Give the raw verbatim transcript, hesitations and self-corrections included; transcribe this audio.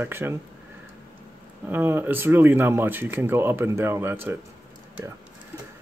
Section. Uh, it's really not much. You can go up and down, that's it. Yeah.